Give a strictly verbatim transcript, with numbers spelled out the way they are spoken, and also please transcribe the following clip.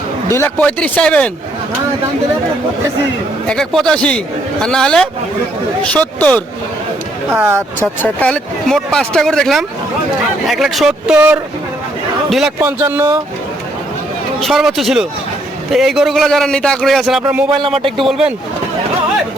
দুই লাখ পঁয়ত্রিশ চাইবেন, এক লাখ পঁচাশি, আর না হলে সত্তর। আচ্ছা আচ্ছা, তাহলে মোট পাঁচটা করে দেখলাম, এক লাখ সত্তর, দুই লাখ পঞ্চান্ন সর্বোচ্চ ছিল। তো এই গরুগুলো যারা নিতে আগ্রহী আছেন, আপনার মোবাইল নাম্বারটা একটু বলবেন?